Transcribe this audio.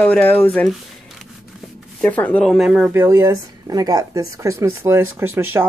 Photos and different little memorabilia. And I got this Christmas list, Christmas shop.